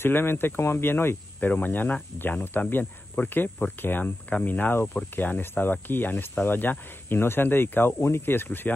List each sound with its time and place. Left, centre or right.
0.0 s speech: left